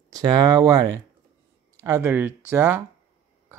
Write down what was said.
자왈 아들자.